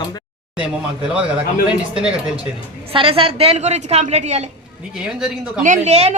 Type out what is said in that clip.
ఏమో మాకు తెలియదు కదా, కంప్లైంట్ ఇస్తేనే కదా తెలిసేది. సరే సార్, దేని గురించి కంప్లైంట్ ఇవ్వాలి? నీకు ఏం జరిగిందో? నేను లేను.